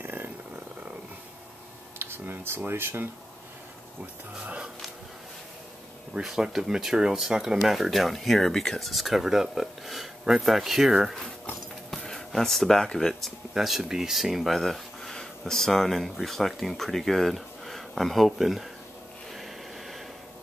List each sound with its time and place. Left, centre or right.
0.0 s purr: right
2.0 s speech: right
4.0 s speech: right
6.1 s speech: centre
11.9 s speech: centre
13.2 s speech: centre
19.3 s a sound: centre